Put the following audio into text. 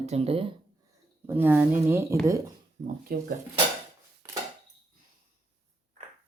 അപ്പം ഞാനിനി ഇത് നോക്കി നോക്കാം.